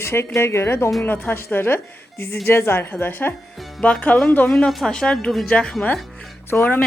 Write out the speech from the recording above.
Şekle göre domino taşları dizeceğiz arkadaşlar. Bakalım domino taşlar duracak mı? Sonra.